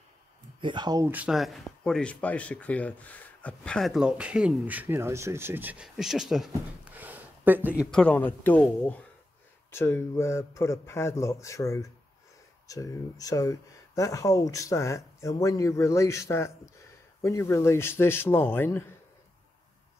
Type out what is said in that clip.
It holds that, what is basically a padlock hinge. You know, it's just a bit that you put on a door to put a padlock through. So that holds that, and when you release that, when you release this line,